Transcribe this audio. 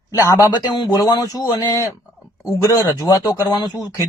એટલે આ બાબતે હું બોલવાનો છું અને ઉગ્ર રજૂઆતો કરવાનો છું.